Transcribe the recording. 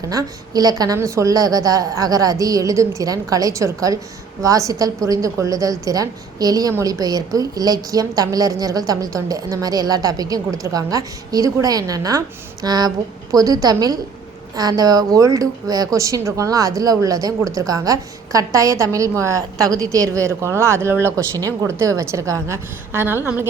இருக்குன்னா இலக்கணம், சொல்ல அகராதி, எழுதும் திறன், கலைச்சொற்கள், வாசித்தல் புரிந்து கொள்ளுதல் திறன், எளிய மொழிபெயர்ப்பு, இலக்கியம், தமிழறிஞர்கள், தமிழ் தொண்டு, இந்த மாதிரி எல்லா டாப்பிக்கும் கொடுத்துருக்காங்க. இது கூட என்னென்னா பொது தமிழ் அந்த ஓல்டு கொஷின் இருக்கும்ல, அதில் உள்ளதையும் கொடுத்துருக்காங்க. கட்டாய தமிழ் தகுதி தேர்வு இருக்கும்ல, அதில் உள்ள கொஷினையும் கொடுத்து வச்சுருக்காங்க. அதனால் நம்மளுக்கு.